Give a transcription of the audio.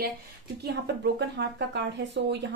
है, क्योंकि यहाँ पर ब्रोकन हार्ट का कार्ड है, सो यहाँ।